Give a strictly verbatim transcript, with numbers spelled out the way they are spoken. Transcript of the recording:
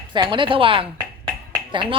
แสงมันได้สว่าง แสงนอก